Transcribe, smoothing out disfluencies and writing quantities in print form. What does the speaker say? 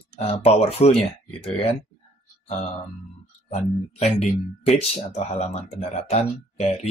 powerfulnya gitu kan. Landing page atau halaman pendaratan dari